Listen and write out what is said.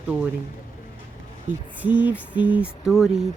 Історій. І ці всі історії.